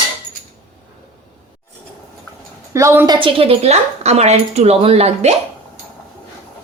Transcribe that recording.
লবণটা চেখে দেখলাম, আমার আর একটু লবণ লাগবে।